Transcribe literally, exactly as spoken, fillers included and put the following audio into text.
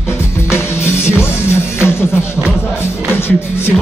Сегодня солнце зашло за тучи, сегодня.